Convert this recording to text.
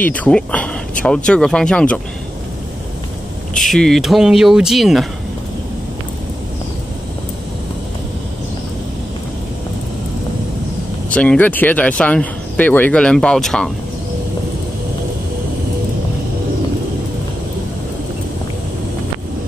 地图朝这个方向走，曲通幽径呢。整个铁仔山被我一个人包场。